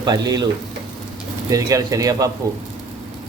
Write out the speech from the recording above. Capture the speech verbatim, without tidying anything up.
పల్లీలు, పిరికెడు శనగపప్పు.